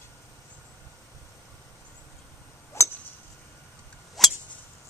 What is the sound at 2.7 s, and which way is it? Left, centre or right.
Tick-tock, left.